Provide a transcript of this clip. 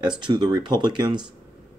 As to the Republicans,